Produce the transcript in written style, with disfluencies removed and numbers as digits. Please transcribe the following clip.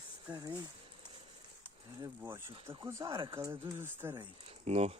Старий грибочок. Та козарик, але дуже старий. Ну.